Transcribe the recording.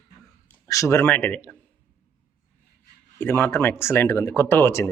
Sugar mat ఇది. ఇది మాత్రం ఎక్సలెంట్గా ఉంది, కొత్తగా వచ్చింది.